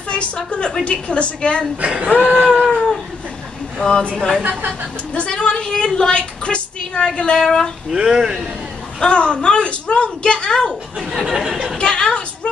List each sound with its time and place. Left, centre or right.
0.1 s a woman's voice: left
2.2 s speech: right
2.6 s cat: centre
3.7 s speech: centre
4.0 s a woman's voice: left
7.9 s speech: centre
9.0 s a woman's voice: left
11.1 s speech: centre
11.8 s a woman's voice: left